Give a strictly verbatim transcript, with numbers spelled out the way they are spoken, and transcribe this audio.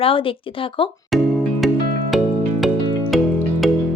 দেখতে থাকো।